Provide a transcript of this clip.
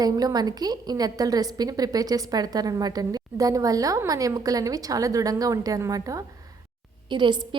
టైంలో మనకి ఈ నెత్తల రెసిపీని ప్రిపేర్ చేసి పెడతారనమాట అండి. దానివల్ల మన ఎముకలు అనేవి చాలా దృఢంగా ఉంటాయి అన్నమాట. ఈ రెసిపీ.